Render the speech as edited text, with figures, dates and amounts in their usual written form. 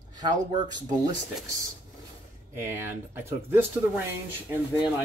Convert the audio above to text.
Halworx Ballistics. And I took this to the range, and then I